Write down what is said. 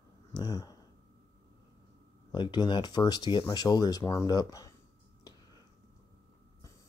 Yeah. Like doing that first to get my shoulders warmed up.